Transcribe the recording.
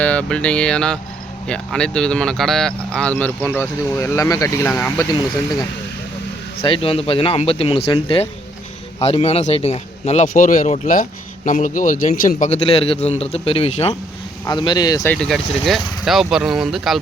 Building, ஏன்னா அனைத்து விதமான கடை, அது மாதிரி போன்ற வசதி எல்லாமே கட்டிக்கலாங்க. 53 சென்ட்டுங்க சைட்டு வந்து பார்த்திங்கன்னா 53 சென்ட்டு. அருமையான சைட்டுங்க. நல்லா 4 வே ரோட்டில் நம்மளுக்கு ஒரு ஜங்ஷன் பக்கத்துலேயே இருக்கிறதுன்றது பெரிய விஷயம். அதுமாரி சைட்டு கிடச்சிருக்கு. தேவைப்படுறவங்க வந்து கால்.